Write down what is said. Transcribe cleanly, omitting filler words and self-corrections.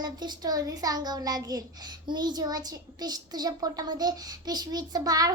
ती स्टोरी सांगावं लागेल. मी जेव्हा तुझ्या पोटामध्ये पिशवीचं बाळ.